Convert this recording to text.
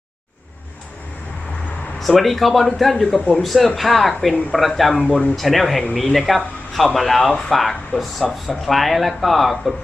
สวัสดีคอบอลทุกท่านอยู่กับผมเซอร์ภาคเป็นประจำบน channel แห่งนี้นะครับ เข้ามาแล้วฝากกด subscribe แล้วก็กด